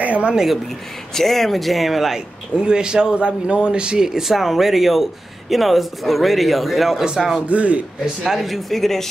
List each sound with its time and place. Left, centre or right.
0.0 s speech: right
0.3 s speech: centre
1.1 s a man's voice: centre
2.6 s a man's voice: centre
7.4 s speech: right
8.0 s a man's voice: centre